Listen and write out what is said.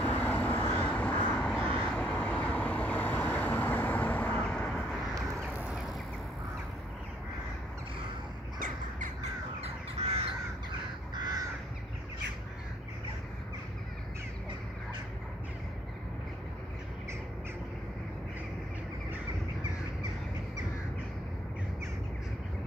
(no speech)